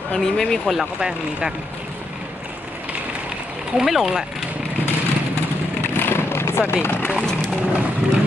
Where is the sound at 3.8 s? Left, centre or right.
Centre.